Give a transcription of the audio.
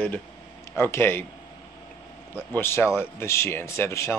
Okay, we'll sell it this year instead of selling.